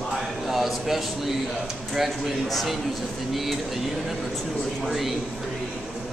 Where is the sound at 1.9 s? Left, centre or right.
Centre.